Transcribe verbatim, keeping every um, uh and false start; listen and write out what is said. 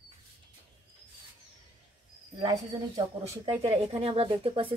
Lysogenic চক্র। শিক্ষার্থীরা, এখানে আমরা দেখতে পাচ্ছি।